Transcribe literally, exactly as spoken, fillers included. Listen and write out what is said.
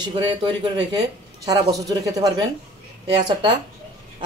বেশি করে তৈরি করে রেখে সারা বছর জুড়ে খেতে পারবেন এই আচারটা।